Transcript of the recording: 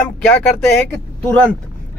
हम क्या करते हैं कि तुरंत।